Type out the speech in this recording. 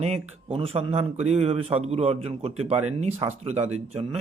অনেক অনুসন্ধান করেও এভাবে সদ্গুরু অর্জন করতে পারেননি, শাস্ত্র তাদের জন্য।